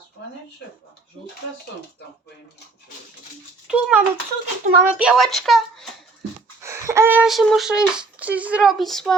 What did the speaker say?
Masła nie trzeba. Żółtka są tam w pojemniku. Tu mamy cukier, tu mamy białeczka. Ale ja się muszę iść coś zrobić.